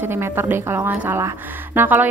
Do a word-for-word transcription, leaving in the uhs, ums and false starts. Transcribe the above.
sentimeter deh kalau nggak salah. Nah, kalau